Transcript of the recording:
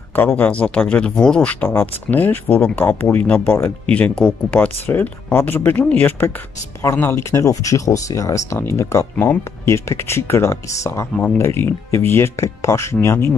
Կարող է ազատագրել որոշ տարածքներ, որոնք ապօրինաբար են իրենք օկուպացրել։ Ադրբեջանը երբեք սպառնալիքներով չի խոսի Հայաստանի նկատմամբ, երբեք չի կրակի սահմաններին եւ երբեք Փաշինյանին։